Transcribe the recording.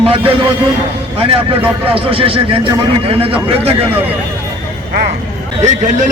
माध्यमातून आणि आपल्या डॉक्टर असोसिएशन यांच्यामधून करण्याचा प्रयत्न करणार आहोत. हे घडलेलं.